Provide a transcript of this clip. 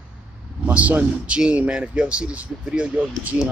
My son Eugene, man, if you ever see this video, yo, Eugene,